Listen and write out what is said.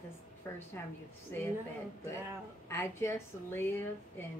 the first time you've said that, but I just live in.